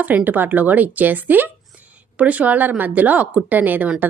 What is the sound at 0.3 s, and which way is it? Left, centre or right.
A woman's voice, right.